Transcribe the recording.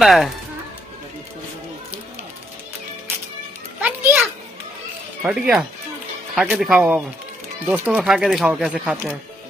फट गया। फट गया? खा के दिखाओ अब दोस्तों को, खा के दिखाओ कैसे खाते हैं।